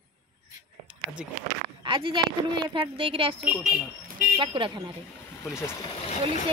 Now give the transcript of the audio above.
ଆଜି ଯାଇଥିଲୁ, ଏଫଆଇଆର୍ ଦେଇକିରି ଆସିଛୁ। ପାଟକୁରା ଥାନାରେ। ପୋଲିସ। ପୋଲିସ।